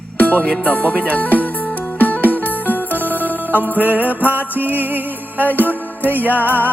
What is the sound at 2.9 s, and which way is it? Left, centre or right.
Music, right.